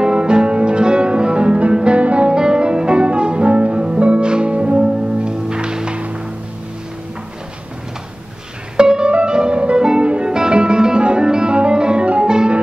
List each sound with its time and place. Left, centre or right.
0.0 s music: right
8.7 s music: right